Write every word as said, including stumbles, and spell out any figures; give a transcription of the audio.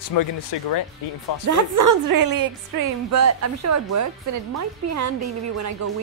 Smoking a cigarette, eating fast food. That sounds really extreme, but I'm sure it works, and it might be handy maybe when I go.